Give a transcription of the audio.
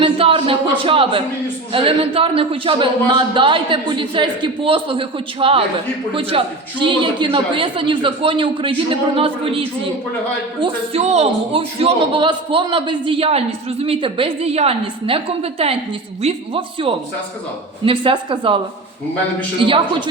Елементарне Що в вашому хоча б, розумінні служити? елементарне хоча б, Що в вашому надайте розумінні поліцейські послуги хоча б, Які поліцейські? хоча б В чому ті, які заключаються написані в поліцейські? законі України про нас поліції. В чому полягають У поліцейські послуги? всьому, у всьому, бо у вас повна бездіяльність, розумієте, бездіяльність, некомпетентність во всьому. Все сказали. Не все сказала. У мене більше немає Я хочу.